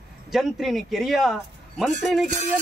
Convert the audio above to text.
ಜಂತ್ರಿನಿ career ಮಂತ್ರಿನಿ career.